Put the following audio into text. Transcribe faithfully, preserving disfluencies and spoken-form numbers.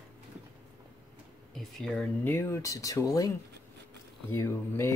If you're new to tooling, you may